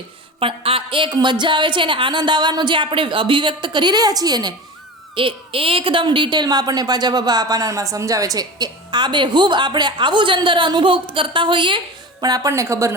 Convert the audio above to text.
પણ આ એક મજા આવે છે અને આનંદ આવવાનો જે આપણે અભિવ્યક્ત કરી રહ્યા છીએ ને, એ એકદમ ડિટેલમાં આપણને પાંચા બાબા આ પાનામાં સમજાવે છે કે આ બે હુબ આપણે આવું જ અંદર અનુભવ કરતા હોઈએ, પણ આપણને ખબર.